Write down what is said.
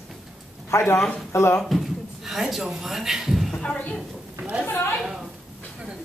Hi, Dom. Hello. Hi, Jovan. How are you? Let's go.